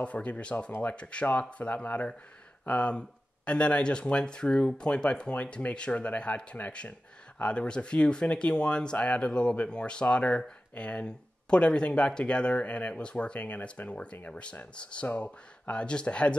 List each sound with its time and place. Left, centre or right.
0.0 s speech: left